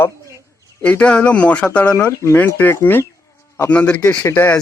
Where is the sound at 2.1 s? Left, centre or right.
Left.